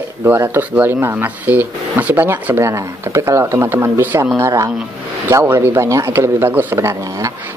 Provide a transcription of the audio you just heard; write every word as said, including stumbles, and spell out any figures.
dua ratus dua puluh lima, masih masih banyak sebenarnya. Tapi kalau teman-teman bisa mengarang jauh lebih banyak, itu lebih bagus sebenarnya ya.